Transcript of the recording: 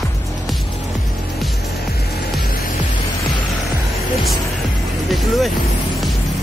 Dulu.